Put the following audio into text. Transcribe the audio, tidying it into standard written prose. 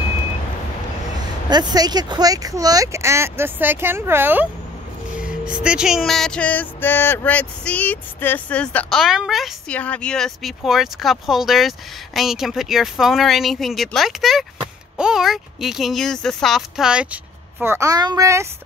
Let's take a quick look at the second row. Stitching matches the red seats. This is the armrest. You have USB ports, cup holders, and you can put your phone or anything you'd like there. Or you can use the soft touch for armrest.